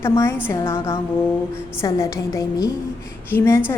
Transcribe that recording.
သမိုင်းအစဉ်အလာကောင်းကို ဆက်လက်ထိန်းသိမ်းပြီး ရည်မှန်းချက်။